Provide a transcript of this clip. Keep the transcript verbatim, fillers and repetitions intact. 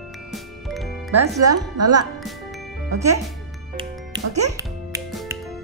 Bas lah, Lala. Oke? Oke?